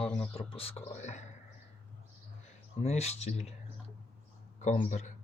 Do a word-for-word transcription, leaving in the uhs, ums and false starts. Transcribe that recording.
Гарно пропускає. Не штіль. Камберг.